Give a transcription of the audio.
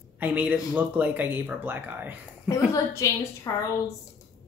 I made it look like I gave her a black eye. It was a James Charles.